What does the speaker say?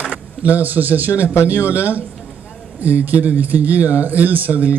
La Asociación Española quiere distinguir a Elsa del.